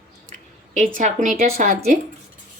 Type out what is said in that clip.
এই ছাঁকুনিটার সাহায্যে।